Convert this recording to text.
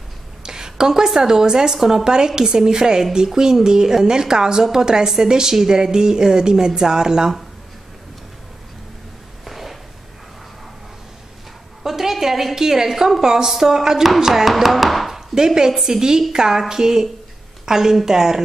Con questa dose escono parecchi semifreddi, quindi nel caso potreste decidere di dimezzarla. Potrete arricchire il composto aggiungendo dei pezzi di cachi all'interno.